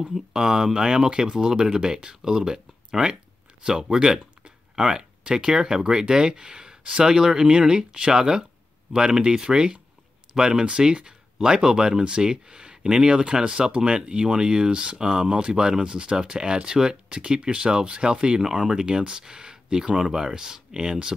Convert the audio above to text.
I am okay with a little bit of debate, a little bit. All right? So we're good. All right. Take care. Have a great day. Cellular immunity, chaga, vitamin D3, vitamin C, lipovitamin C, and any other kind of supplement you want to use, multivitamins and stuff to add to it to keep yourselves healthy and armored against the coronavirus and